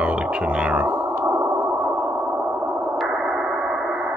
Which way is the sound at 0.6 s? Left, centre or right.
Right.